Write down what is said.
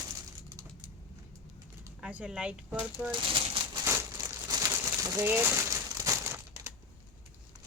આ છે light purple, red.